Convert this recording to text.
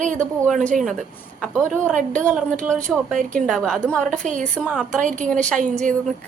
ചെയ്ത് പോവുകയാണ് ചെയ്യണത്. അപ്പോൾ ഒരു റെഡ് കളർന്നിട്ടുള്ള ഒരു ചോപ്പായിരിക്കും ഉണ്ടാവുക. അതും അവരുടെ ഫേസ് മാത്രമായിരിക്കും ഇങ്ങനെ ഷൈൻ ചെയ്ത് നിൽക്കുക.